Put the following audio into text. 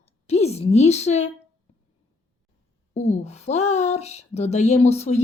Пізніше. У фарш додаємо свої.